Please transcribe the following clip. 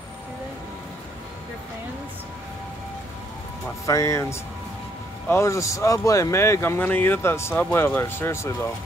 Do they? Your fans? My fans. Oh, there's a Subway, Meg. I'm going to eat at that Subway over there. Seriously, though.